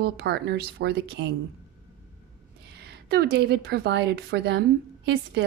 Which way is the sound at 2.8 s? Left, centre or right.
Right.